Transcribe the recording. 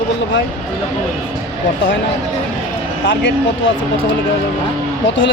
বললো ভাই, করতে হয় না। টার্গেট কত আছে, কত হলে দেওয়া যাবে? কত হলে?